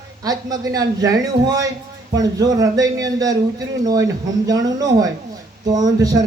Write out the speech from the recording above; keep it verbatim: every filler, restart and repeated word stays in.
આત્મજ્ઞાન જાણ્યું હોય, પણ જો હૃદયની અંદર ઉતર્યું ન હોય ને સમજાણું ન હોય તો અંધશ્રદ્ધા.